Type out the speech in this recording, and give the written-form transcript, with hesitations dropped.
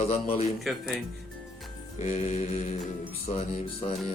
Kazanmalıyım. Köpek. Bir saniye, bir saniye.